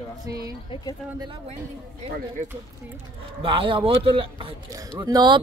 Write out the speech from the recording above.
Sí, es que estas son de la Wendy. ¿Cuál es esto? Sí. Vaya, vos te la... Ay, qué bruto. No.